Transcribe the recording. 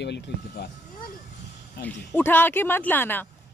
ये वाली ट्री के पास। हाँ जी। उठा के मत लाना।